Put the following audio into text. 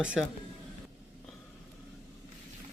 Ся.